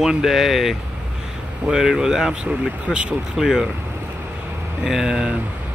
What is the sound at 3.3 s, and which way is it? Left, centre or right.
Speech, centre.